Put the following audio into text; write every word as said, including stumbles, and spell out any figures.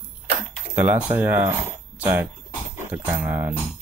Setelah saya cek tegangan.